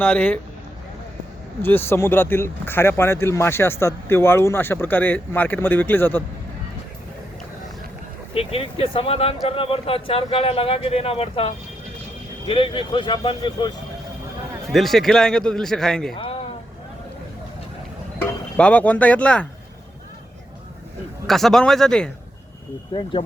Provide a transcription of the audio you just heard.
अरे, जे समुद्रातील खाऱ्या पाण्यातील मासे असतात, ते वाळवून अशा प्रकारे मार्केटमध्ये विकले जातात. ये गिरिक के समाधान करना पड़ता, चार गाड़ियाँ लगा के देना पड़ता. गिरेक भी खुश, अपन भी खुश. दिल से खिलाएंगे तो दिल से खाएंगे. हाँ. बाबा, कोणता घेतला? कसा बनवायचा ते? त्यांच्या.